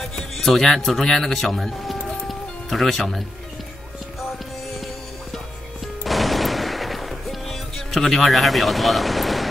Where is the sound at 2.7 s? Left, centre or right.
Centre.